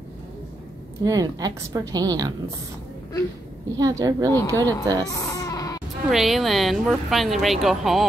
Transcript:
You're in expert hands. Yeah, they're really good at this. Raelyn, we're finally ready to go home.